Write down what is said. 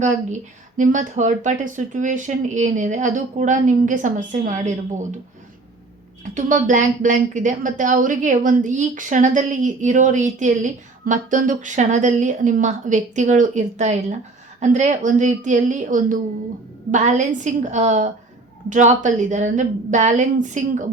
ಹಾಗಾಗಿ ನಿಮ್ಮ third party situation ಏನಿದೆ, ಅದು ಕೂಡ ನಿಮಗೆ ಸಮಸ್ಯೆ ಮಾಡಿರ್ಬೋದು. ತುಂಬ ಬ್ಲ್ಯಾಂಕ್ ಬ್ಲ್ಯಾಂಕ್ ಇದೆ. ಮತ್ತು ಅವರಿಗೆ ಒಂದು ಈ ಕ್ಷಣದಲ್ಲಿ ಇರೋ ರೀತಿಯಲ್ಲಿ ಮತ್ತೊಂದು ಕ್ಷಣದಲ್ಲಿ ನಿಮ್ಮ ವ್ಯಕ್ತಿಗಳು ಇರ್ತಾ ಇಲ್ಲ. ಅಂದರೆ ಒಂದು ರೀತಿಯಲ್ಲಿ ಒಂದು ಬ್ಯಾಲೆನ್ಸಿಂಗ್ ಡ್ರಾಪಲ್ಲಿದ್ದಾರೆ, ಅಂದರೆ ಬ್ಯಾಲೆನ್ಸಿಂಗ್.